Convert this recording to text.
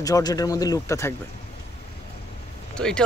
জর্জেটের মধ্যে লুকটা থাকবে। তো এটা।